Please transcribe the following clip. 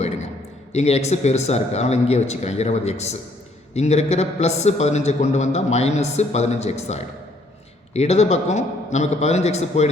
போயிடுங்க. இங்கே எக்ஸு பெருசாக இருக்குது, அதனால் இங்கேயே வச்சுக்கிறேன் 20 எக்ஸு. இங்கே இருக்கிற ப்ளஸ்ஸு 15 கொண்டு வந்தால் மைனஸ்ஸு 15 எக்ஸ் ஆகிடும். இடது பக்கம் நமக்கு 15 எக்ஸ் போயிடுச்சு.